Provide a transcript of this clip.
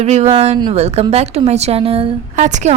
Everyone, welcome back to my channel. আজকে